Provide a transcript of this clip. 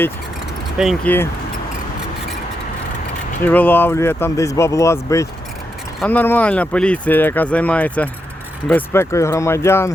Thank you. І вилавлює там десь бабла збить. А нормальна поліція, яка займається безпекою громадян.